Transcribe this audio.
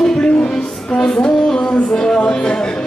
Куплю, сказала Злата.